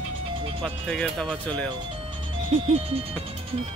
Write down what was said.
ওপার থেকে তারপর চলে যাবো।